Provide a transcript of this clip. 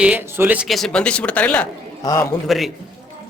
ಸೋಲಿಸಿ ಕೇಸಿ ಬಂಧಿಸಿ ಬಿಡ್ತಾರಿಲ್ಲ. ಹಾ, ಮುಂದೆ ಬರ್ರಿ.